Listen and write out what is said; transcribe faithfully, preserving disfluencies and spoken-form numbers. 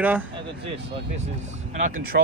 How good's this? Like this is, and I control.